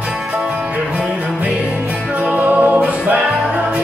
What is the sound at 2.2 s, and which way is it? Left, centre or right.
Music, right.